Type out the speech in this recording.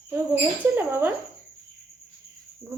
তুমি ঘুমোচ্ছিলে বাবা?